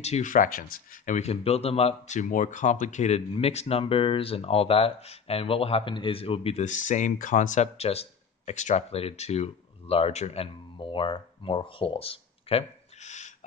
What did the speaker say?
To fractions, and we can build them up to more complicated mixed numbers and all that. And what will happen is it will be the same concept, just extrapolated to larger and more wholes. Okay.